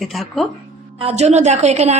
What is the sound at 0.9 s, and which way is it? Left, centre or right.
Speech, right.